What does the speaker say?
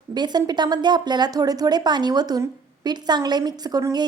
बेसन पिठामध्ये आपल्याला थोडे थोडे पाणी ओतून पीठ चांगले मिक्स करून घ्यायचे.